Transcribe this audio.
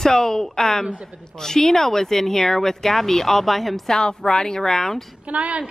So, Chino was in here with Gabby all by himself riding around. Can I